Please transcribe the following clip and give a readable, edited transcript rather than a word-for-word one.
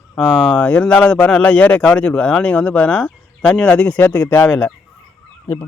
இருந்தாலும் அது பாருங்கள், நல்லா ஏரியா கவரேஜ் கொடுக்கும். அதனால் நீங்கள் வந்து பார்த்தீங்கன்னா தண்ணி வந்து அதிகம் சேர்த்துக்க தேவையில்லை. இப்போ.